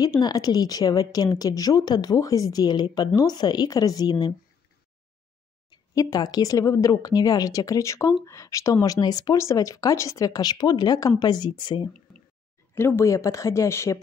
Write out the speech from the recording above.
Видно отличие в оттенке джута двух изделий, подноса и корзины. Итак, если вы вдруг не вяжете крючком, что можно использовать в качестве кашпо для композиции? Любые подходящие